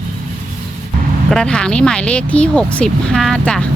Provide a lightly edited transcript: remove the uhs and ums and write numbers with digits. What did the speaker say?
กระถางนี้หมายเลขที่ 65จ้ะ